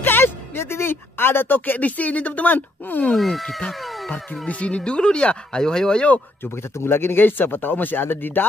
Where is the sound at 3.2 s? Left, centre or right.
Centre.